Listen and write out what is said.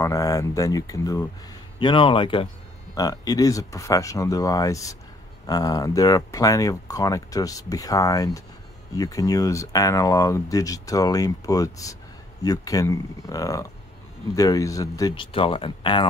And then you can do, you know, like it is a professional device. There are plenty of connectors behind. You can use analog, digital inputs. You can, there is a digital and analog.